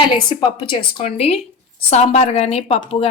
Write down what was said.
వేసి పప్పు చేసుకోండి. సాంబార్ కానీ పప్పు.